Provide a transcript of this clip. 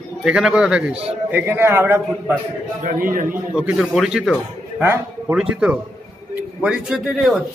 এখানে কোথায় থাকিস? এখানে হাওড়া ফুটপাতে। ও কি তোর পরিচিত? হ্যাঁ। পরিচিত? পরিচিত।